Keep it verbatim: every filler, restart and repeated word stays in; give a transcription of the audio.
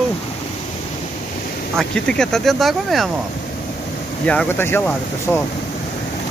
Aqui tem que entrar dentro d'água mesmo, ó. E a água tá gelada, pessoal.